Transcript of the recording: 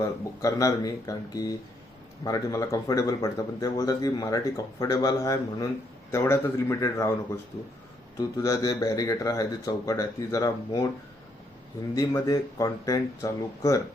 करणार मी, कारण की मराठी मला कम्फर्टेबल पडतं. पण ते बोलतात की मराठी कम्फर्टेबल आहे म्हणून तेवढ्यातच लिमिटेड राहू नकोस तू. तू तुझा जे बॅरिगेटर आहे, जे चौकट आहे, ती जरा मोड, हिंदीमध्ये कॉन्टेंट चालू कर.